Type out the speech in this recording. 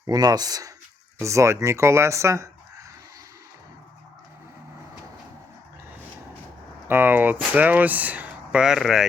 У нас задні колеса. А оце ось передні.